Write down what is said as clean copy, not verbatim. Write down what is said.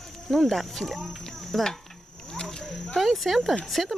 Não dá, filha. Vai. Vai, senta. Senta.